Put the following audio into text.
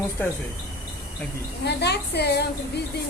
অবস্থায় আছে নাকি? হ্যাঁ, ডাকছে, 20 দিন।